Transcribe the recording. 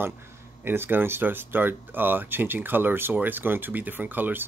And it's going to start changing colors, or it's going to be different colors.